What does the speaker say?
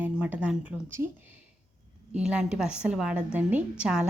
అనమాట దాంట్లోంచి. ఇలాంటివి అస్సలు వాడద్దండి, చాలా.